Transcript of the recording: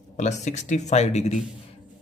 plus 65 degree.